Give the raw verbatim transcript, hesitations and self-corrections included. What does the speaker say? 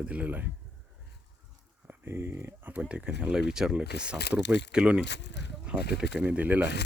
दिलेला आहे. आणि आपण ठिकाणी ह्याला विचारलं की सात रुपये किलोनी हा त्या ठिकाणी दिलेला आहे.